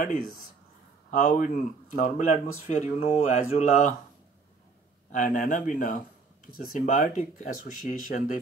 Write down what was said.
Studies how in normal atmosphere, you know, Azolla and Anabaena, it's a symbiotic association. They